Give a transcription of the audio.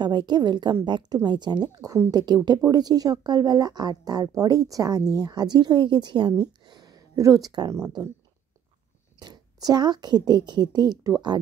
সবাইকে welcome back to my channel. ঘুম থেকে উঠে পড়েছি সকালবেলা, আর তারপরেই চা নিয়ে হাজির হয়ে গেছি আমি রোজকার মতন। চা খেতে খেতে একটু।